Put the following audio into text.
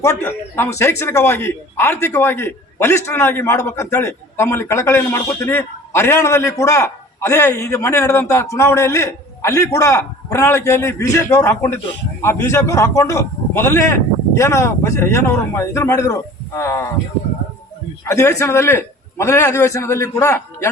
ಕೊಟ್ಟು ನಾವು ಶೈಕ್ಷಣಿಕವಾಗಿ, ಆರ್ಥಿಕವಾಗಿ ಬಲಿಷ್ಠರನ್ನಾಗಿ ಮಾಡ್ಬೇಕಂತೇಳಿ ತಮ್ಮಲ್ಲಿ ಕಳಕಳಿಯನ್ನು ಮಾಡ್ಕೋತೀನಿ. ಹರಿಯಾಣದಲ್ಲಿ ಕೂಡ ಅದೇ ಇದು ಮೊನ್ನೆ ನಡೆದಂಥ ಚುನಾವಣೆಯಲ್ಲಿ ಅಲ್ಲಿ ಕೂಡ ಪ್ರಣಾಳಿಕೆಯಲ್ಲಿ ಬಿಜೆಪಿ ಅವರು ಹಾಕೊಂಡಿದ್ರು. ಆ ಬಿಜೆಪಿ ಅವರು ಹಾಕೊಂಡು ಮೊದಲನೇ ಏನು ಅವರು ಇದನ್ನು ಮಾಡಿದರು ಅಧಿವೇಶನದಲ್ಲಿ, ಮೊದಲನೇ ಅಧಿವೇಶನದಲ್ಲಿ ಕೂಡ.